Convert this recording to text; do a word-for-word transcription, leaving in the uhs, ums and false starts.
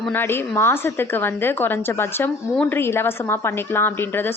முன்னாடி மாதத்துக்கு வந்து குறைஞ்சபட்சம் மூன்று இலவசமாக பண்ணிக்கலாம் அப்படின்றத.